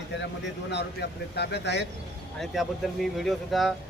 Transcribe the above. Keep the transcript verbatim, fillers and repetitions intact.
त्याच्यामध्ये दोन आरोपी आपले ताब्यात आहेत आणि त्याबद्दल मी व्हिडिओसुद्धा.